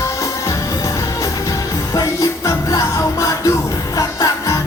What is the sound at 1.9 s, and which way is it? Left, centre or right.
Music, left.